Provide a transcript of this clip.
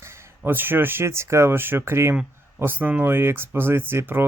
От що ще цікаво, що крім основної експозиції про